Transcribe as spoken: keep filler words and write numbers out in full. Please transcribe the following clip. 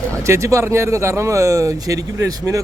ചേച്ചി പറഞ്ഞായിരുന്നു, കാരണം ഏഹ്, ശരിക്കും രശ്മിനെ.